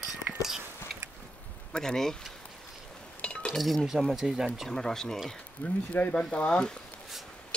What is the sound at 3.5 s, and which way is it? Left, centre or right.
Speech, centre.